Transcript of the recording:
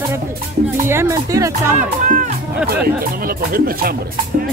Si es mentira, es chambre. Ah, pero usted no me lo confirme, chambre.